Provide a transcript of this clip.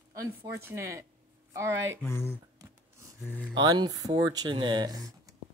Unfortunate. Alright. Unfortunate.